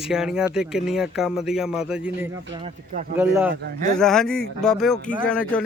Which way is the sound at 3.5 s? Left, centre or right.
Right.